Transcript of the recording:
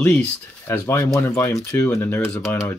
Released as Volume 1 and Volume 2, and then there is a vinyl.